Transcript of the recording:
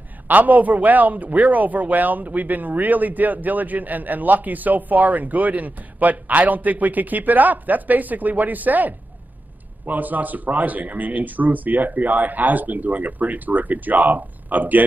I'm overwhelmed. We're overwhelmed. We've been really diligent and lucky so far and good, but I don't think we could keep it up. That's basically what he said. Well, it's not surprising. I mean, in truth, the FBI has been doing a pretty terrific job of getting